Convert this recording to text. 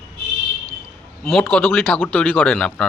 মোট কতগুলি ঠাকুর তৈরি করেন আপনারা?